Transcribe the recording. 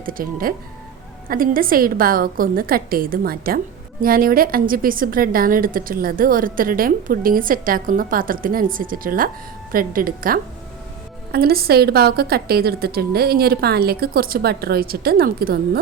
എടുത്തിട്ടുണ്ട്. അതിന്റെ സൈഡ് ഭാഗമൊക്കെ ഒന്ന് കട്ട് ചെയ്ത് മാറ്റാം. ഞാനിവിടെ 5 പീസ് ബ്രെഡാണ് എടുത്തിട്ടുള്ളത്. ഓരോരുത്തരുടെയും പുഡിങ് സെറ്റാക്കുന്ന പാത്രത്തിനനുസരിച്ചിട്ടുള്ള ബ്രെഡ് എടുക്കാം. അങ്ങനെ സൈഡ് ഭാഗമൊക്കെ കട്ട് ചെയ്തെടുത്തിട്ടുണ്ട്. ഇനി ഒരു പാനിലേക്ക് കുറച്ച് ബട്ടർ ഒഴിച്ചിട്ട് നമുക്കിതൊന്ന്